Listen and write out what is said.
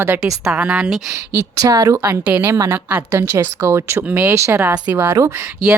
మొదటి స్థానాన్ని ఇచ్చారు అంటేనే మనం అర్థం చేసుకోవచ్చు మేషరాశి వారు.